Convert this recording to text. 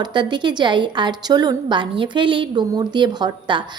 ভর্তার দিকে যাই আর চলুন বানিয়ে ফেলি ডুমুর দিয়ে ভর্তা।